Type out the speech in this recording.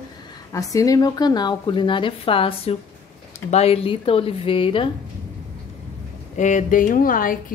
Assinem meu canal Culinária Fácil, Baelita Oliveira. Deem um like.